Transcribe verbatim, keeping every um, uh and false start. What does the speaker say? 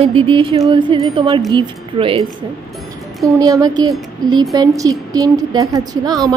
দিদি এসে বলছে যে তোমার গিফট রয়েছে। তো উনি আমাকে lip and chick tint দেখাচ্ছিল। আমার।